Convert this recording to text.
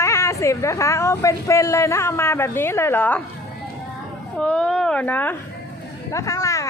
150นะคะ โอ้เป็นๆเลยนะ เอามาแบบนี้เลยเหรอ โอ้นะ แล้วข้างล่าง